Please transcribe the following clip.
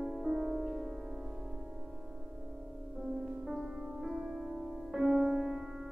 (no speech)